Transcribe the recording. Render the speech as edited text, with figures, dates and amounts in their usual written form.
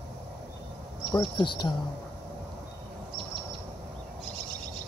Breakfast time.